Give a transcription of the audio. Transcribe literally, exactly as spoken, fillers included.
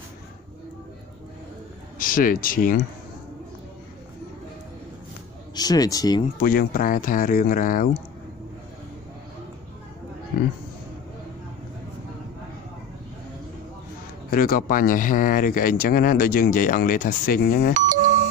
事情事情ពួកយើងប្រែថារឿងរ៉ាវឬក៏បញ្ហាឬក៏អីអញ្ចឹងណាដូចយើងនិយាយអង់គ្លេសថា thing អញ្ចឹងណា។